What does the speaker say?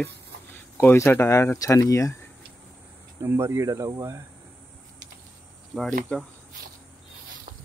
कोई सा टायर अच्छा नहीं है। नंबर ये डला हुआ है गाड़ी का।